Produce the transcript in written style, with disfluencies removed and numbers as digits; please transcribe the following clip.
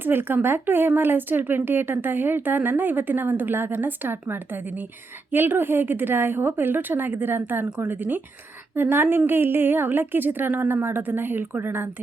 Welcome back to Hema Lifestyle 28 ಅಂತ ಹೇಳ್ತಾ ನನ್ನ ಇವತ್ತಿನ ಒಂದು ವ್ಲಾಗನ್ನು ಸ್ಟಾರ್ಟ್ ಮಾಡ್ತಾ ಇದ್ದೀನಿ. ಎಲ್ಲರೂ ಹೇಗಿದ್ದೀರಾ? I hope ಎಲ್ಲರೂ ಚೆನ್ನಾಗಿದ್ದೀರಾ ಅಂತ ಅಂದ್ಕೊಂಡಿದ್ದೀನಿ. ನಾನು ನಿಮಗೆ ಇಲ್ಲಿ ಅವಲಕ್ಕಿ ಚಿತ್ರಾನ್ನವನ್ನು ಮಾಡೋದನ್ನು ಹೇಳ್ಕೊಡೋಣ ಅಂತ.